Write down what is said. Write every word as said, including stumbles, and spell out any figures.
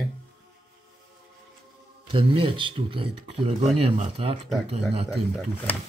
Ten miecz tutaj, którego nie ma, tak? Tutaj Tak, tak, tak, na tym, tutaj. tak, Tak.